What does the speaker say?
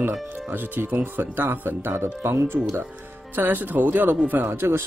呢，是提供很大很大的帮助的。再来是头雕的部分啊，这个是。